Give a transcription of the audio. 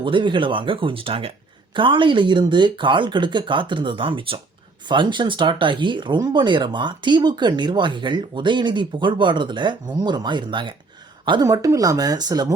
உதவிகளை வாங்க குவிஞ்சிட்டாங்க. காலையில இருந்து கால் கடுக்க காத்திருந்தது தான் மிச்சம். ஃபங்க்ஷன் ஸ்டார்ட் ஆகி ரொம்ப நேரமா திமுக நிர்வாகிகள் உதயநிதி புகழ்பாடுறதுல மும்முரமா இருந்தாங்க. அது மட்டும் இல்லாம சில